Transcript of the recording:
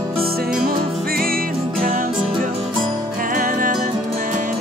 The same old feeling comes and goes. Another night.